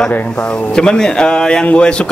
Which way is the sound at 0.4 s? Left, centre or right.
Centre.